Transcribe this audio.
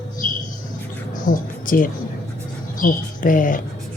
67 68